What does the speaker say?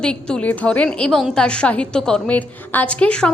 দিক তুলে ধরেন এবং তার সাহিত্যকর্মের আজকের।